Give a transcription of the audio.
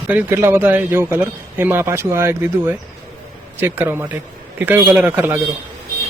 કર્યું કેટલા બધા જેવો કલર, એમાં પાછું આ એક દીધું હોય ચેક કરવા માટે કે કયો કલર અખર લાગેલો.